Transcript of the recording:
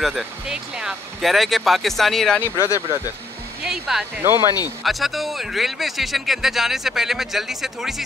Brother. देख लें आप। कह रहा है कि पाकिस्तानी ईरानी ब्रदर ब्रदर, यही बात है, नो मनी। अच्छा, तो रेलवे स्टेशन के अंदर जाने से पहले मैं जल्दी से थोड़ी सी